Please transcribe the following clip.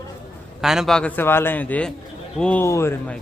కాణిపాక శివాలయం ఇది. ఓరి మై.